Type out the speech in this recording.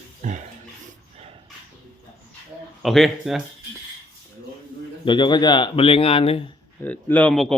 โอเคนะ เดี๋ยวเราก็จะบรรเลงงานนี่เริ่มประกอบ